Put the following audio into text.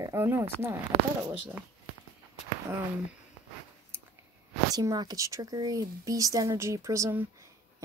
Oh, no, it's not. I thought it was, though. Team Rocket's Trickery, Beast Energy, Prism,